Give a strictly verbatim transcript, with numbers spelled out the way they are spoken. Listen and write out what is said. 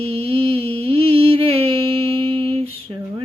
રે.